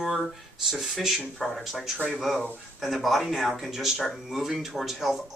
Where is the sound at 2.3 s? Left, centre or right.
Left.